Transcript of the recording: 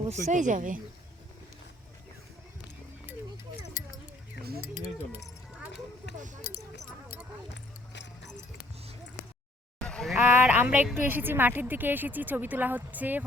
অবশ্যই যাবে। আর আমরা একটু এসেছি মাঠের দিকে এসেছি, ছবি তোলা হচ্ছে।